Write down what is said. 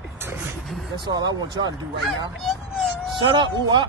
That's all I want y'all to do right now. Shut up, Ooh.